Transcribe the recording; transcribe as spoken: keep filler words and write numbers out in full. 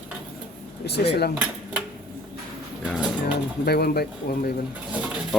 Isa-isa lang. Yan. Yan. By one by one by one.